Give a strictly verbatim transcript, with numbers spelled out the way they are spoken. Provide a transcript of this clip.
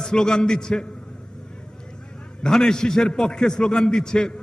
Slogan দিচ্ছে, ধানের শীষের পক্ষে স্লোগান দিচ্ছে।